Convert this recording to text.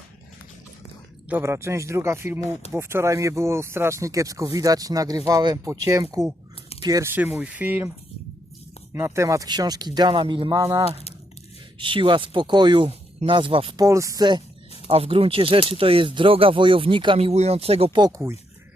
Dobra, część druga filmu, bo wczoraj mnie było strasznie kiepsko widać. Nagrywałem po ciemku pierwszy mój film na temat książki Dana Millmana Siła spokoju, nazwa w Polsce, a w gruncie rzeczy to jest droga wojownika miłującego pokój.